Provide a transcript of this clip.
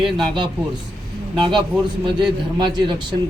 Naga force. Naga force म्हणजे धर्माचे रक्षण.